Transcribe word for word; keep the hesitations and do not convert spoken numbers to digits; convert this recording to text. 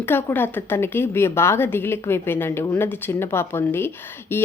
ఇంకా కూడా తనకి బాగా దిగులు ఎక్కువైపోయిందండి. ఉన్నది చిన్న పాప ఉంది. ఈ.